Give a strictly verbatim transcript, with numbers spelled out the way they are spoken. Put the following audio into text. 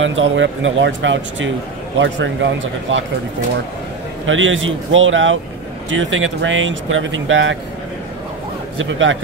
All the way up in the large pouch to large frame guns like a Glock thirty-four. The idea is you roll it out, do your thing at the range, put everything back, zip it back.